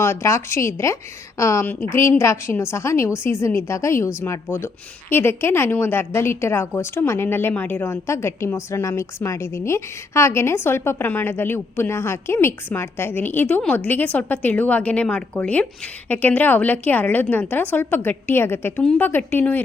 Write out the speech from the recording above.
ದ್ರಾಕ್ಷಿ ಇದ್ದರೆ ಗ್ರೀನ್ ದ್ರಾಕ್ಷಿನೂ ಸಹ ನೀವು ಸೀಸನ್ ಇದ್ದಾಗ ಯೂಸ್ ಮಾಡ್ಬೋದು. ಇದಕ್ಕೆ ನಾನು ಒಂದು ಅರ್ಧ ಲೀಟರ್ ಆಗುವಷ್ಟು ಮನೆಯಲ್ಲೇ ಮಾಡಿರೋವಂಥ ಗಟ್ಟಿ ಮೊಸರನ್ನ ಮಿಕ್ಸ್ ಮಾಡಿದ್ದೀನಿ. ಹಾಗೆಯೇ ಸ್ವಲ್ಪ ಪ್ರಮಾಣದಲ್ಲಿ ಉಪ್ಪನ್ನ ಹಾಕಿ ಮಿಕ್ಸ್ ಮಾಡ್ತಾಯಿದ್ದೀನಿ. ಇದು ಮೊದಲಿಗೆ ಸ್ವಲ್ಪ ತೆಳುವಾಗೇ ಮಾಡ್ಕೊಳ್ಳಿ, ಯಾಕೆಂದರೆ ಅವಲಕ್ಕಿ ಅರಳಿದ ನಂತರ ಸ್ವಲ್ಪ ಗಟ್ಟಿಯಾಗುತ್ತೆ, ತುಂಬ ಗಟ್ಟಿನೂ.